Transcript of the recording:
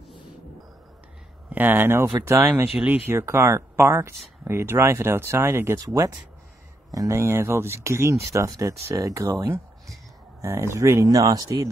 Yeah, and over time, as you leave your car parked or you drive it outside, it gets wet, and then you have all this green stuff that's growing. It's really nasty. It